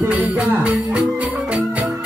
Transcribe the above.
Tiga.